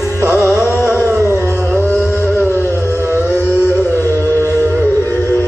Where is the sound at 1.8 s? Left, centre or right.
Left.